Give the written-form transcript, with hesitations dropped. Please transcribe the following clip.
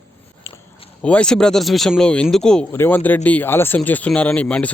Owaisi brothers విషయంలో ఎందుకు రేవంత్ రెడ్డి ఆలస్యం చేస్తున్నారని బండి.